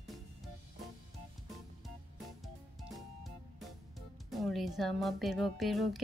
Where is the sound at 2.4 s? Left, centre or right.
Centre.